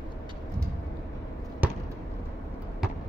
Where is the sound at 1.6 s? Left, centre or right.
Centre.